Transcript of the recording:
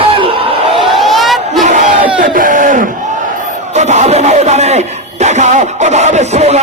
কথা হবে ময়দানে, দেখা কথা হবে স্লোগান।